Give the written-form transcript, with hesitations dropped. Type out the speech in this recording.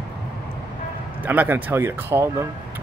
I'm not going to tell you to call them.